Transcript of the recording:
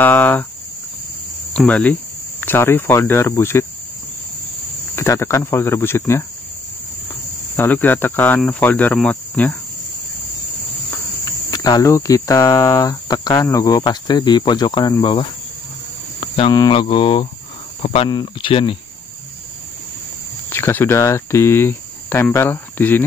Kembali cari folder BUSSID. Kita tekan folder BUSSID-nya. Lalu kita tekan folder modnya. Lalu kita tekan logo paste di pojok kanan bawah, yang logo papan ujian nih. Jika sudah ditempel di sini,